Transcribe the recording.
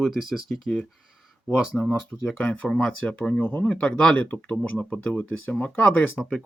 Подивитися, скільки, власне, у нас тут яка інформація про нього, ну і так далі. Тобто можна подивитися MAC-адрес, наприклад.